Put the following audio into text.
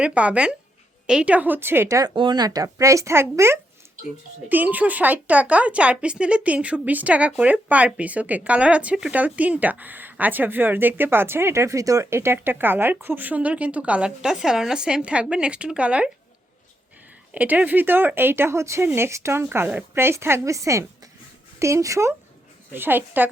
পাবেন। এইটা হচ্ছে এটার ওড়নাটা। প্রাইস থাকবে 360 টাকা। 4 পিস নিলে 320 টাকা করে per piece. ওকে, কালার আছে টোটাল তিনটা। আচ্ছা ভিউয়ার, দেখতে পাচ্ছেন এটার ভিতর এটা একটা কালার, খুব সুন্দর কিন্তু কালারটা। স্যালোনা সেম থাকবে। নেক্সট কালার, এটার ভিতর এইটা হচ্ছে next on colour. Price থাকবে সেম 360 টাকা।